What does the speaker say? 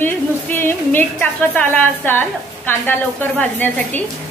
नुसती मीठ टाकत आला असाल कांदा लवकर भाजण्यासाठी.